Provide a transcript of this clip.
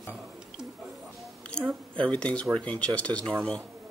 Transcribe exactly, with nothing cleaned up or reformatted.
Yep, everything's working just as normal.